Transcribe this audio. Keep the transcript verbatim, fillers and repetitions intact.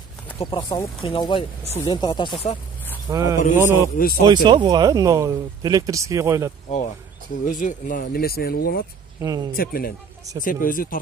Топурак салып кыйналбай, ушул лентага таштаса, муну койсо буга, э мына электрическийге коюлат. Ооба, бул өзү мына немеси менен уланат, цепь менен. Цепь өзү.